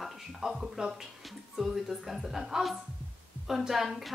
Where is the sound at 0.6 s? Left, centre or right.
Centre.